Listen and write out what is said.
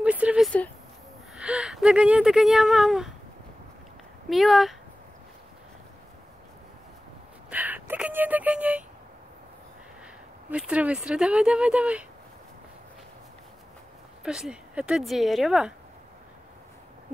Быстро, быстро. Догоняй, догоняй маму. Мила. Догоняй, догоняй. Быстро, быстро. Давай, давай, давай. Пошли. Это дерево.